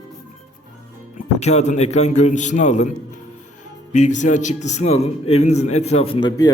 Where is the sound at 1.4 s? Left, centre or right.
Left.